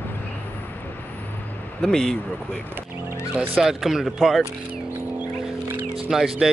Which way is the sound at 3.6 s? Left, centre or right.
Centre.